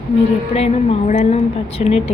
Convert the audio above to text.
మీరు ఎప్పుడైనా మామిడల్లం పచ్చడిని.